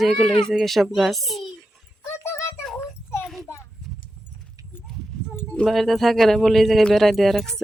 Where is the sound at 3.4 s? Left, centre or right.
Left.